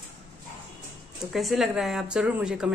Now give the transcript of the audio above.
तो कैसे लग रहा है आप ज़रूर मुझे कमेंट।